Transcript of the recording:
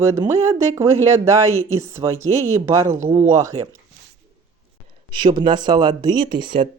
Ведмедик виглядає із своєї барлоги, щоб насолодитися.